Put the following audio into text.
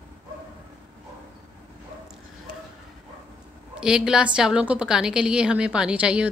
एक गिलास चावलों को पकाने के लिए हमें पानी चाहिए।